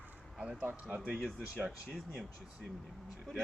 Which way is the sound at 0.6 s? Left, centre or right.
Right.